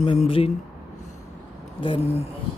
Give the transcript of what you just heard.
Membrane, then.